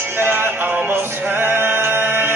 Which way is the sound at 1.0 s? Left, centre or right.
Right.